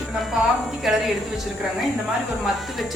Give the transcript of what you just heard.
நம்ம பாகு ஊற்றி கிளறி எடுத்து வச்சிருக்கிறாங்க. இந்த மாதிரி ஒரு மத்து வச்சு.